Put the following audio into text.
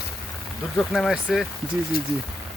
দুর্যোগ নেমে আসছে। জি জি জি।